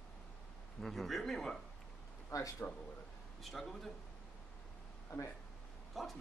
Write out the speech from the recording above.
You agree with me or what? I struggle with it. You struggle with it? I mean, Talk to me.